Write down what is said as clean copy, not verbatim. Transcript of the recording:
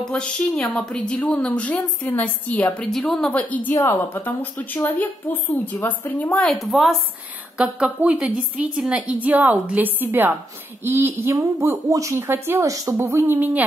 Воплощением определенным женственности, определенного идеала, потому что человек, по сути, воспринимает вас как какой-то действительно идеал для себя. И ему бы очень хотелось, чтобы вы не меняли.